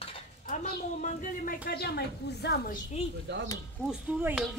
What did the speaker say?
Am, mamă, o mangălie mai cadea, mai cu zamă, știi? Cu zamă? Cu usturoi. Eu.